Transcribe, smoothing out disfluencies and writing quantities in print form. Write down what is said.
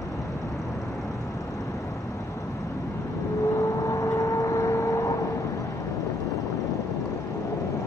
(no speech)